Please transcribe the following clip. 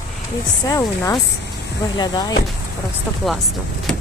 І все у нас виглядає просто класно.